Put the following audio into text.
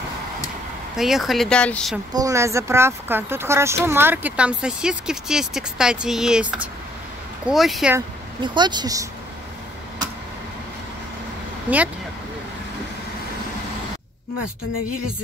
Поехали дальше. Полная заправка. Тут хорошо марки, там сосиски в тесте, кстати, есть. Кофе. Не хочешь? Нет? Мы остановились.